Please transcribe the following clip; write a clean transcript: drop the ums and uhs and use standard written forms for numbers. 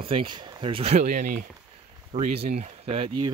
Think there's really any reason that you